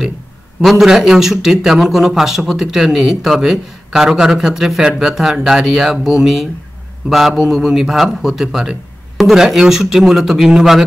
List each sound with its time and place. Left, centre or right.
0.6 s a man's voice: centre